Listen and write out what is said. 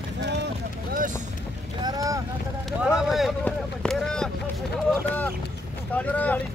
10, 11, 12, 13, 14, 15।